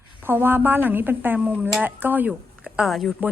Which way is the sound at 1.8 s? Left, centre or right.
Right.